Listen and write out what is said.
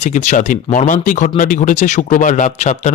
চিকিৎসাধীন। মর্মান্তিক ঘটনাটি ঘটেছে শুক্রবার রাত 7টা।